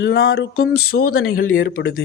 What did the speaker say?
எல்லாருக்கும் சோதனைகள் ஏற்படுது.